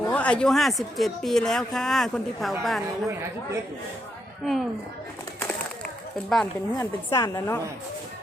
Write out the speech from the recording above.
อายุ57 ปีแล้วค่ะ คนที่เผาบ้านเนี่ยนะ เป็นบ้านเป็นเฮือนเป็นซ่านแล้วเนาะ